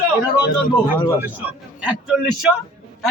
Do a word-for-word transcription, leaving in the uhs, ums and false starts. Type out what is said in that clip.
এটা রঞ্জন একচল্লিশশো।